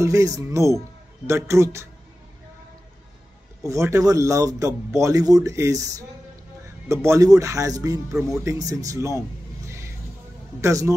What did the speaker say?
Always know the truth. Whatever love the Bollywood has been promoting since long, does not.